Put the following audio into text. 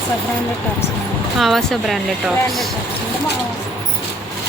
Branded tops. Avaasa branded tops. Branded tops madam.